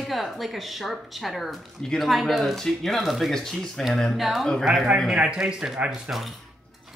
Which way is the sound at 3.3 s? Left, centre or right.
Centre.